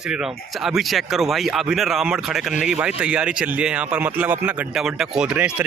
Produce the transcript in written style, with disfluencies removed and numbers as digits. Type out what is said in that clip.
श्री राम। अभी चेक करो भाई, अभी ना रावण खड़े करने की भाई तैयारी चल रही है यहाँ पर, मतलब अपना गड्ढा वड्ढा खोद रहे हैं इस।